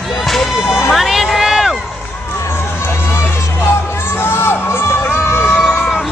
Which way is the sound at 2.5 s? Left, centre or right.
Left.